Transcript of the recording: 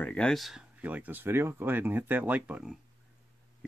Alright guys, if you like this video, go ahead and hit that like button.